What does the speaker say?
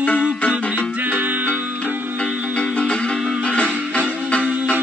Put me down.